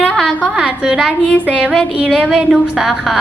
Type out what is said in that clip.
นะคะก็หาซื้อได้ที่เซเว่นอีเลฟเว่นทุกสาขา